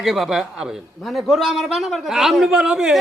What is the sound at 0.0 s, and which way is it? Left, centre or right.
A man's voice, centre.